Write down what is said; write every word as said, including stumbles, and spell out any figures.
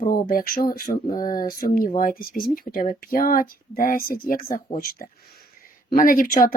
проби, якщо сум- е, сумніваєтесь, візьміть хоча б п'ять, десять, як захочете. У мене дівчата.